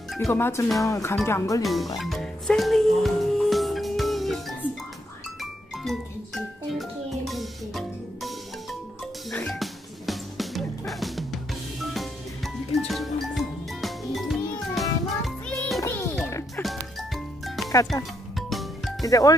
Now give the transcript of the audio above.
이거 맞으면 감기 안 걸리는 거야. 셀리! You can choose one more. 가자. 이제 all.